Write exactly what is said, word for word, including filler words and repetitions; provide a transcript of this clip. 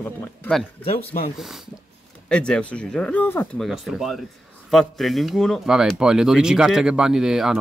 Fatto mai. Bene. Zeus manco. E Zeus, sì, no, ho fatto mai carte. Nostro padre. Fatto tre link uno. Vabbè, poi le dodici Fenice. Carte che banni de... Ah no.